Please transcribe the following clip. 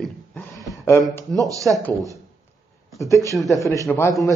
Not settled. The dictionary definition of idleness.